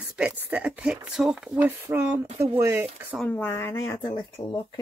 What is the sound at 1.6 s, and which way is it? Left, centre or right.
Speech, right.